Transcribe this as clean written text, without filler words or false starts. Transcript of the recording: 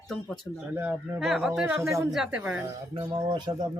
একদম পছন্দ না। তাহলে আপনার বাবা হ্যাঁ, অতএব আপনি এখন যেতে পারেন। আপনার মা বাবার সাথে আপনার।